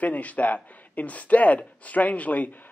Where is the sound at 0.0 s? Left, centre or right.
Left.